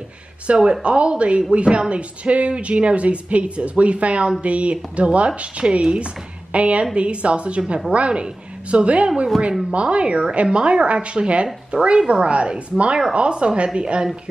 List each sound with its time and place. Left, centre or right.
0.6 s a woman's voice: right